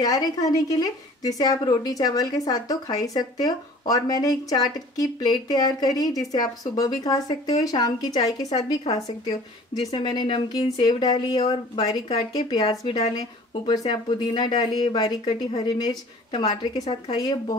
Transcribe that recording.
तैयार है खाने के लिए, जिसे आप रोटी चावल के साथ तो खा ही सकते हो। और मैंने एक चाट की प्लेट तैयार करी जिसे आप सुबह भी खा सकते हो, शाम की चाय के साथ भी खा सकते हो, जिसमें मैंने नमकीन सेव डाली है और बारीक काट के प्याज भी डालें। ऊपर से आप पुदीना डालिए, बारीक कटी हरी मिर्च, टमाटर के साथ खाइए।